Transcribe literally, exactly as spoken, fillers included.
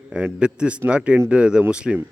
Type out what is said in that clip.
Death is not end the Muslim.